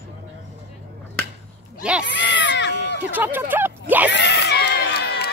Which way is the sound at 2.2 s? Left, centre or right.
Left.